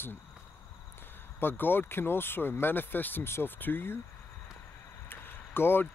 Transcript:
But God can also manifest himself to you. God